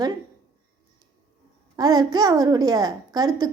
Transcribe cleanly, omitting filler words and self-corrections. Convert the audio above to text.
அதற்கு அவருடைய கருத்து.